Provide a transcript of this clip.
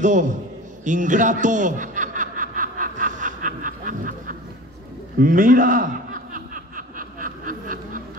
Ingrato. Mira.